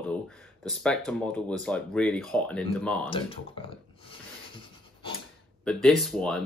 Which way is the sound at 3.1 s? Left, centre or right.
Centre.